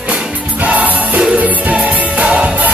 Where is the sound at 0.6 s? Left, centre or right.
Right.